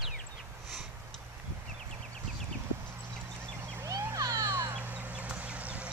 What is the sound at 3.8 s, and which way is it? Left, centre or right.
Vehicle, right.